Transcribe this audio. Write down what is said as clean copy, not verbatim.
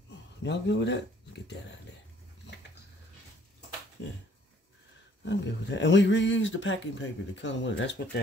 Y'all good with that? Let's get that out of there. Yeah. I'm good with that. And we reused the packing paper to come with it. That's what that.